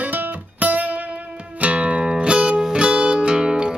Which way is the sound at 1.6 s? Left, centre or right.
Right.